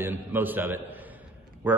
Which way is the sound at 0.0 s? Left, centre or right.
Centre.